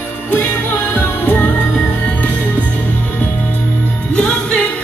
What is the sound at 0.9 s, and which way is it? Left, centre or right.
Music, left.